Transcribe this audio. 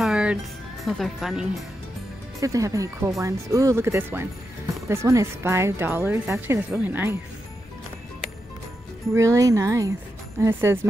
Cards. Those are funny. See if they have any cool ones. Ooh, look at this one. This one is $5. Actually, that's really nice. Really nice. And it says